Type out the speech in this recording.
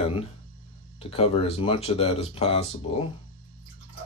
To cover as much of that as possible.